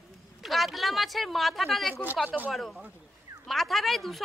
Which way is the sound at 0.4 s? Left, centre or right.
Centre.